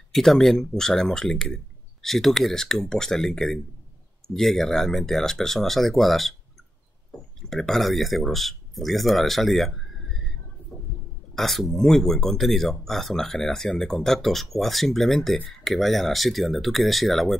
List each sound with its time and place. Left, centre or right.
0.1 s speech: centre
7.4 s speech: centre
10.7 s a sound: centre
11.3 s speech: centre